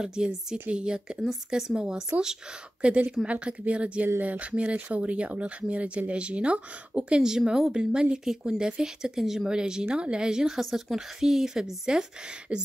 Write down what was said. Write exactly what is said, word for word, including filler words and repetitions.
ديال الزيت اللي هي نص كاس ما واصلش، وكذلك معلقه كبيرة ديال الخميره الفورية اولا الخميره ديال العجينة، وكنجمعوه بالماء اللي كيكون دافي حتى كنجمعوا العجينة. العجين خاصها تكون خفيفة بزاف.